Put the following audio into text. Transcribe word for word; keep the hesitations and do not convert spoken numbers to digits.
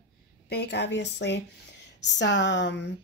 bake, obviously. Some